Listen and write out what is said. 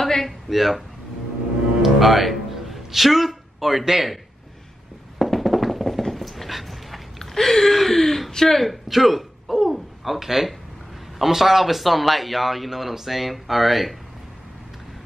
Okay. Yeah. All right. Truth or dare? Truth. Truth. Oh, okay. I'm gonna start off with something light, y'all. You know what I'm saying? All right.